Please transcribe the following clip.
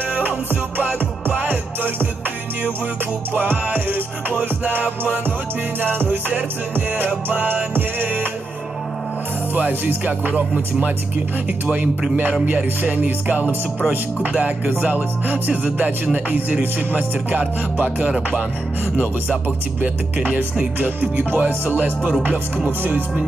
Он все покупает, только ты не выкупаешь. Можно обмануть меня, но сердце не обманешь. Твоя жизнь как урок математики, и твоим примером я решение искал, но все проще, куда оказалось. Все задачи на easy решит MasterCard по карабан. Новый запах тебе-то, конечно, идет. Ты в его СЛС по Рублевскому все изменилось.